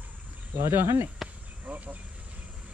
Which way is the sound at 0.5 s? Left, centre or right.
Right.